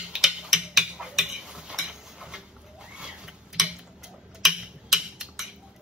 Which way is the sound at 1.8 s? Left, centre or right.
Right.